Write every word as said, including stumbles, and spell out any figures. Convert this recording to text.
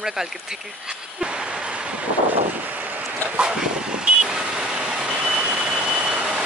আমরা কালকের থেকে।